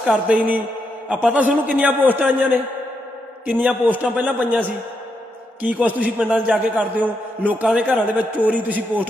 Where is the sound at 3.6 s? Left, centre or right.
Right.